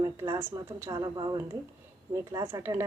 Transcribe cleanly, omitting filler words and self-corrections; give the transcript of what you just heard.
మీ class మాత్రం చాలా బాగుంది. మీ క్లాస్ అటెండ్.